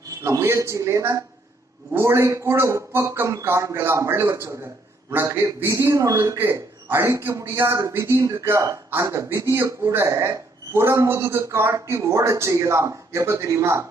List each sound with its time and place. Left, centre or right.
0.2 s a man's voice: right
8.2 s a man's voice: right